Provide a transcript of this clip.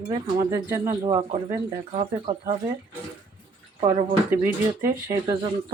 আমাদের জন্য দোয়া করবেন। দেখা হবে, কথা হবে পরবর্তী ভিডিওতে। সেই পর্যন্ত।